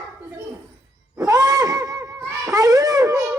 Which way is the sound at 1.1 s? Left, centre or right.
Right.